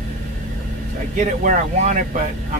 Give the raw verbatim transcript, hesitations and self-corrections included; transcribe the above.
So I get it where I want it, but I'm